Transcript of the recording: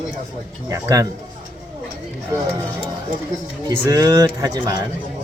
약간 비슷하지만.